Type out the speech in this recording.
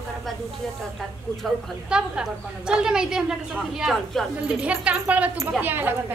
ओकरा बाद उठिए त कुछ खइ। तब का चल रे मैं दे हमरा के सब लिया। चल, चल। जल्दी ढेर काम पड़ल बा, तू बतियावे लगल।